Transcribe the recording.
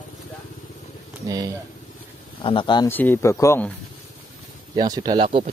Nih, anakan si Bagong yang sudah laku.